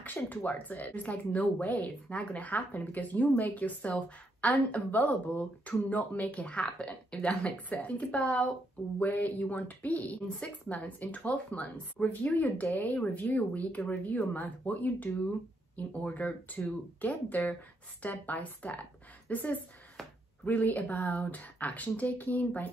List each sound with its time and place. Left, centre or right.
0.0 s a woman's voice: left